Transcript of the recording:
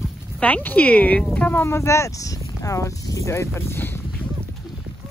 Thank you. Come on, Mozette. Oh, she's open.